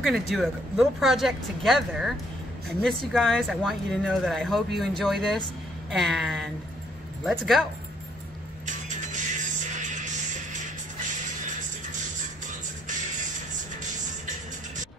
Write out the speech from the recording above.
We're going to do a little project together. I miss you guys. I want you to know that I hope you enjoy this, and let's go.